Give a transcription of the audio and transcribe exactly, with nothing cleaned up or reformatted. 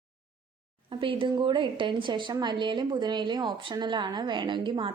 അപ്പോൾ ഇതും കൂടെ ഇട്ടതിന് ശേഷം മല്ലിയിലയും പുതിനയിലയും ഓപ്ഷണലാണ്, വേണമെങ്കിൽ മാത്രം.